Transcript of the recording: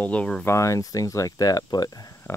Over vines, things like that. But